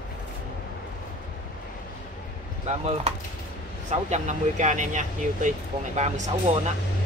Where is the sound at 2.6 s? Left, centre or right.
Right.